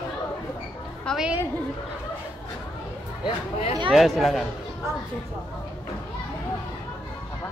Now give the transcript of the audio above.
Amin. Ya, silakan.